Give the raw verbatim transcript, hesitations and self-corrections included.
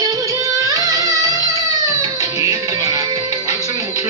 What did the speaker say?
ఏంటిది బాలా? ఫంక్షన్ ముఖ్య.